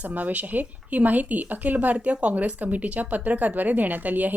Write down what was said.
समावेश आहे. ही माहिती अखिल भारतीय काँग्रेस कमिटीच्या पत्रकाद्वारे देण्यात आली आहे.